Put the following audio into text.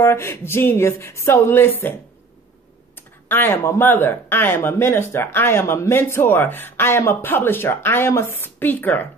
Genius. So listen. I am a mother. I am a minister. I am a mentor. I am a publisher. I am a speaker.